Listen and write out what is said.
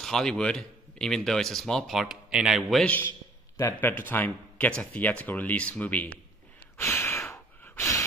Hollywood, even though it's a small park, and I wish that Better Time gets a theatrical release movie.